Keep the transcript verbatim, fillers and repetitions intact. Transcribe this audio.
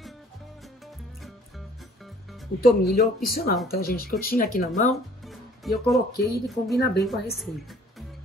O tomilho é opcional, tá, gente? Que eu tinha aqui na mão e eu coloquei, ele combina bem com a receita.